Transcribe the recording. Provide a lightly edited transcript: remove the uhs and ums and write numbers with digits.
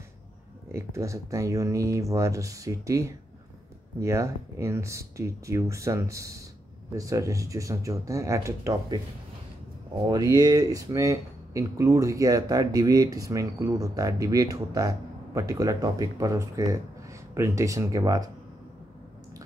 एक तो कह सकते हैं यूनिवर्सिटी या institutions, research institutions जो होते हैं eight a topic. और ये इसमें इंक्लूड किया जाता है डिबेट, इसमें इंक्लूड होता है, डिबेट होता है पर्टिकुलर टॉपिक पर उसके प्रेजेंटेशन के बाद।